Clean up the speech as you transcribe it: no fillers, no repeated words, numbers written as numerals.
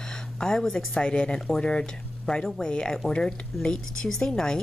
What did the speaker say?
I was excited and ordered right away. I ordered late Tuesday night.